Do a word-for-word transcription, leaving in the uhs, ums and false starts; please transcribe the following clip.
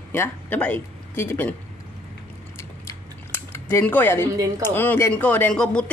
Ya, coba cicipin. Denko ya, Lin? Hmm, Denko. Hmm, Denko, Denko putih.